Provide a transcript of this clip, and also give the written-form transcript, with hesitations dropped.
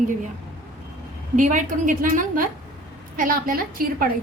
घेऊया. डिवाईड करून घेतल्यानंतर त्याला आपल्याला चीर पडायची.